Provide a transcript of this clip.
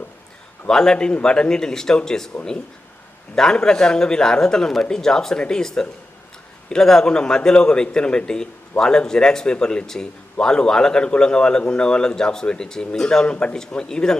వాటన్నిటి list out చేసుకొని దాని ప్రకారంగా వీళ్ళ అర్హతలను బట్టి జాబ్స్ అనేటివి ఇస్తారు. ఇట్లా కాకుండా మధ్యలో ఒక వ్యక్తిని పెట్టి వాళ్ళకు జిరాక్స్ పేపర్లు ఇచ్చి వాళ్ళు వాళ్ళకు అనుకూలంగా వాళ్ళకు ఉన్న వాళ్ళకి జాబ్స్ పెట్టించి మిగతా వాళ్ళని పట్టించుకుని ఈ విధంగా.